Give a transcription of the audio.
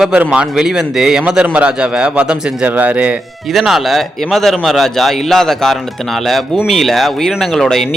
சிவபெருமான் வெளிவந்து யமதர்மராஜாவை வதம் செஞ்சிடறாரு. இதனால யமதர்மராஜா இல்லாத காரணத்தினால பூமியில உயிரினங்களோட